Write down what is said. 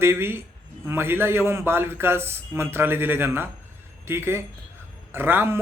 देवी, महिला एवं बाल विकास मंत्रालय दिले त्यांना. ठीक आहे. राम.